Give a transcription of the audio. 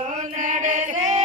ನಡೆದೆ.